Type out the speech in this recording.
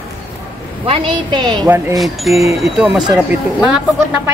180. 180. Ito, masarap ito. Oh. Mga pugot na.